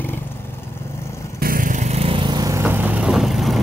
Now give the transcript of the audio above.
(no speech)